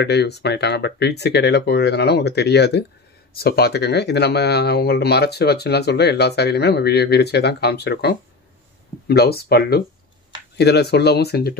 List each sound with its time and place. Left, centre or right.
0.0 s speech: left